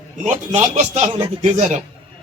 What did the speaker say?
104వ స్థానంలోకి దిగజారాం.